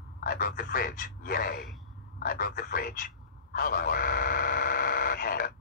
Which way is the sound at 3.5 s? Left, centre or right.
Left.